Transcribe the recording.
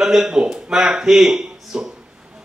ก็เลือกบวกมากที่สุด